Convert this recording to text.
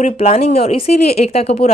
Planning है और इसीलिए एकता कपूर।